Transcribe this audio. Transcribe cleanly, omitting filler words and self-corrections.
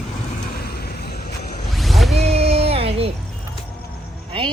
અરે અરે.